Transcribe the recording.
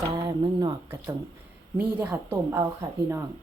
จ้า เมืองนอกก็ต้องมีเด้อค่ะ ต้มเอาค่ะพี่น้อง